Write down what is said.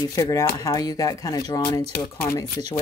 You figured out how you got kind of drawn into a karmic situation.